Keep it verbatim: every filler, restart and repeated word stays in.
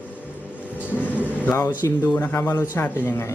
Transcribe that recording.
เราชิมดูนะครับว่ารสชาติเป็นยังไง